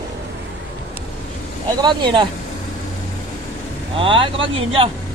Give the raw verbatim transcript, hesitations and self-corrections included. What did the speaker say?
Đấy, các bác nhìn này. Đấy, các bác nhìn chưa?